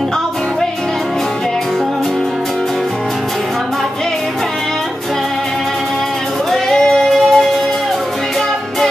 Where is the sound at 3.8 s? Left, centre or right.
Centre.